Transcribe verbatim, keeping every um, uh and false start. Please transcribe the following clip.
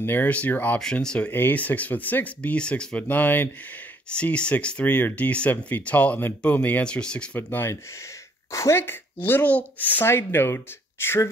And there's your option. So A, six foot six, B, six foot nine, C, six three, or D, seven feet tall. And then boom, the answer is six foot nine. Quick little side note, trivia.